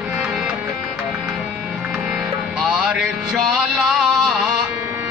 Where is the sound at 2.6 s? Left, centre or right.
Centre.